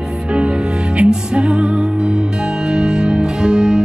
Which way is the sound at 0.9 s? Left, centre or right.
Right.